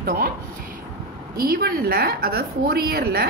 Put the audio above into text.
ஈவனில், அதாவது 4 இயரில்.